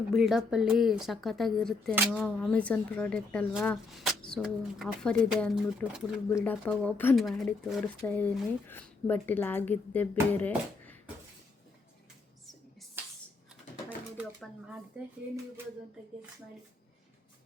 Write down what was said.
ಬಿಲ್ಡಪ್ಪಲ್ಲಿ ಸಖತ್ತಾಗಿರುತ್ತೇನೋ, Amazon product ಅಲ್ವಾ, so offer ಇದೆ ಅಂದ್ಬಿಟ್ಟು ಫುಲ್ ಬಿಲ್ಡಪ್ಪಾಗಿ ಓಪನ್ ಮಾಡಿ ತೋರಿಸ್ತಾ ಇದ್ದೀನಿ. ಬಟ್ ಇಲ್ಲಿ ಆಗಿದ್ದೇ ಬೇರೆ. ಫೈನಲಿ ಓಪನ್ ಮಾಡಿದೆ. ಏನಿರ್ಬೋದು ಅಂತ ಗೆಸ್ ಮಾಡಿ.